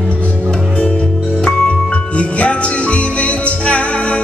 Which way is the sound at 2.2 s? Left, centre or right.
Left.